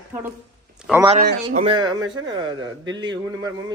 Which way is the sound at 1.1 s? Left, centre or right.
Right.